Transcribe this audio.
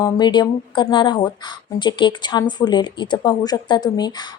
Medium करणार आहोत, म्हणजे केक छान फुलेल. इथं पाहू शकता तुम्ही.